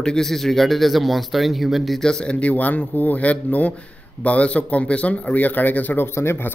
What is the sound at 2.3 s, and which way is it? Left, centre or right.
Speech, left.